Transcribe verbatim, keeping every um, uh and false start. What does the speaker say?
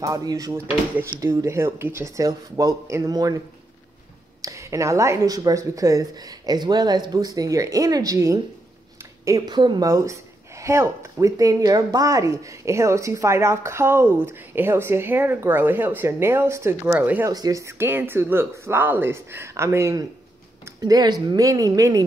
All the usual things that you do to help get yourself woke in the morning. And I like NutriBurst because as well as boosting your energy, it promotes health within your body. It helps you fight off colds. It helps your hair to grow. It helps your nails to grow. It helps your skin to look flawless. I mean, there's many, many,